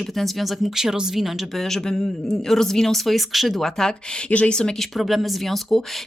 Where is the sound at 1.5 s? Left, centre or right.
Centre.